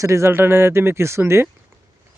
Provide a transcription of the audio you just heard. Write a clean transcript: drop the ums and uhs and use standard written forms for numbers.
Result అనేది అయితే మీకు ఇస్తుంది.